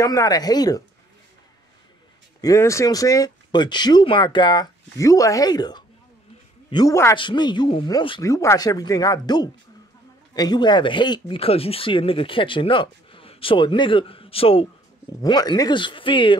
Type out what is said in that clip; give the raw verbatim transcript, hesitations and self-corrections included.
I'm not a hater. You understand what I'm saying? But you, my guy, you a hater. You watch me, you mostly, you watch everything I do. And you have a hate because you see a nigga catching up. So a nigga, so one niggas fear.